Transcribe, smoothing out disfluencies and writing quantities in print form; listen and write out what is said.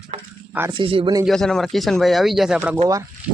RCC બની ગયો છે અને અમારા કિશનભાઈ આવી ગયા છે આપણા ગોવાર.